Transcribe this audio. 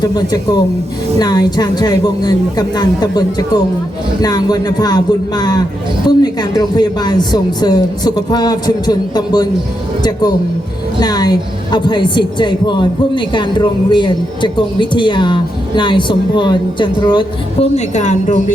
ตำบลจะกง นายชาญชัยวงเงินกำนันตำบลจะกง นางวรรณภาบุญมาผู้อำนวยการโรงพยาบาลส่งเสริมสุขภาพชุมชนตำบลจะกง นายอภัยสิทธิ์ใจพรผู้อำนวยการโรงเรียนจะกงวิทยา นายสมพรจันทรสผู้อำนวยการโรงเรียน